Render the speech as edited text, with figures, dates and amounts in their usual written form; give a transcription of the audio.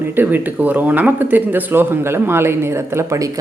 வீட்டுக்கு வரோம். நமக்கு தெரிந்த ஸ்லோகங்களை மாலை நேரத்தில் படிக்கலாம்.